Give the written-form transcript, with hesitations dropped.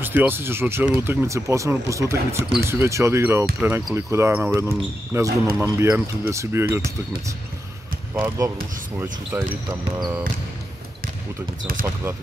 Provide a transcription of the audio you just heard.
Se ti osjećaš uoči ove utakmice, posebno posle utakmice koju si već odigrao pre nekoliko dana u jednom nezgodnom ambijentu gde si bio igrač utakmice? Pa dobro, ušli smo već u taj ritam utakmice na svaka vrata.